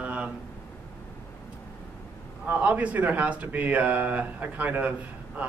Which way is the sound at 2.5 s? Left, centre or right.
Right.